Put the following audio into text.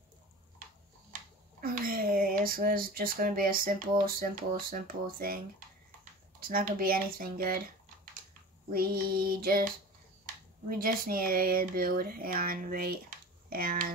Okay, this is just going to be a simple, simple, simple thing. It's not going to be anything good. We just need to build and rate and.